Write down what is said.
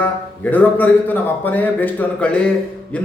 ಯಡಿಯೂರಪ್ಪನವರಿಗಿಂತ ನಮ್ಮ ಅಪ್ಪನೇ ಬೆಸ್ಟ್ ಅನ್ಕೊಳ್ಳಿ.